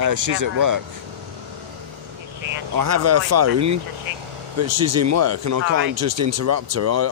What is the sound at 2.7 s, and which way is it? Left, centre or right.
Speech, right.